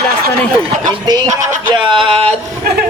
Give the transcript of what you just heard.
Last na ni. Hindi nga yan.